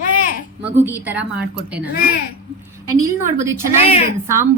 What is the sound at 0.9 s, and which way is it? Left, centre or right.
Speech, centre.